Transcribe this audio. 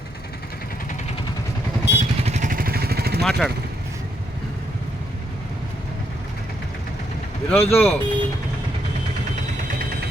మాట్లాడు. ఈరోజు.